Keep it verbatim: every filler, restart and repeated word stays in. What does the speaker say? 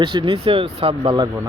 বেশি নিচে ছাদ ভালো লাগবো না।